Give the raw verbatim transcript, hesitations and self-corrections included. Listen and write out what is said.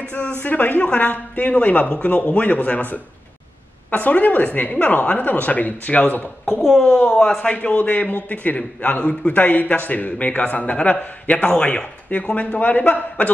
決すればいいのかなっていうのが今僕の思いでございます。まあ、それでもですね、今のあなたの喋り違うぞと。ここは最強で持ってきてる、あの、歌い出してるメーカーさんだから、やった方がいいよっていうコメントがあれば、まあ、ちょっ